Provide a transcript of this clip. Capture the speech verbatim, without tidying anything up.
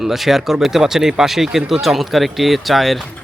Share করবো। দেখতে পাচ্ছেন এই পাশেই কিন্তু চমৎকার একটি চায়ের।